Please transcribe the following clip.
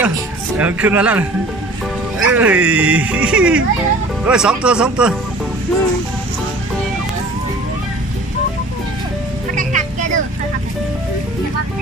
เอาขึ้นมาแล้ว เอ้ย โอ้ยสองตัวสองตัว มันจะกัดแกเด้อเขาทำแบบนี้แต่ว่ามัน